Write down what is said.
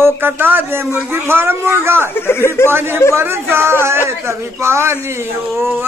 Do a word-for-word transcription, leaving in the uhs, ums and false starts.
कटा दे मुर्गी फार्म मुर्गा, तभी पानी बरसा है तभी पानी ओ।